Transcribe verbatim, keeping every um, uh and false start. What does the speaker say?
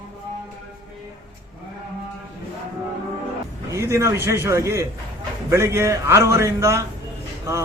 ಈ ದಿನ ವಿಶೇಷವಾಗಿ ಬೆಳಿಗ್ಗೆ ಆರೂವರೆಯಿಂದ.